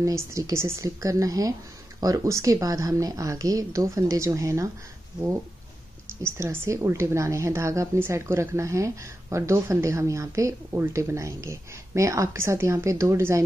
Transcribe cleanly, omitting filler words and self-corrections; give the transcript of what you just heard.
हमने इस तरीके से स्लिप करना है और उसके बाद हमने आगे दो फंदे जो है ना वो इस तरह से उल्टे बनाने हैं। धागा अपनी साइड को रखना है और दो फंदे हम यहाँ पे उल्टे बनाएंगे। मैं आपके साथ यहाँ पे दो डिजाइन।